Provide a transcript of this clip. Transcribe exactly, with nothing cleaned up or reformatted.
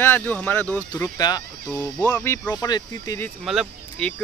जो हमारा दोस्त ध्रुव था तो वो अभी प्रॉपर इतनी तेज़ी, मतलब एक।